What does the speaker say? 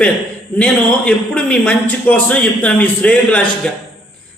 నేను ఎప్పుడు మీ మంచి కోసం చెప్తున్నా, మీ శ్రేయోభిలాషిగా.